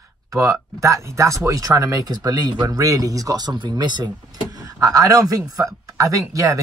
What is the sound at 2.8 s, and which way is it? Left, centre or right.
Speech, right.